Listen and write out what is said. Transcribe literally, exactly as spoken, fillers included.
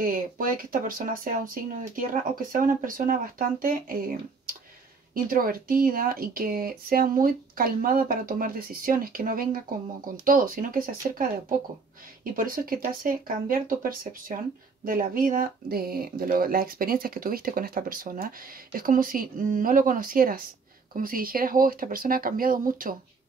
Eh, puede que esta persona sea un signo de tierra o que sea una persona bastante eh, introvertida y que sea muy calmada para tomar decisiones, que no venga como con todo, sino que se acerca de a poco. Y por eso es que te hace cambiar tu percepción de la vida, de, de lo, las experiencias que tuviste con esta persona. Es como si no lo conocieras, como si dijeras, oh, esta persona ha cambiado mucho.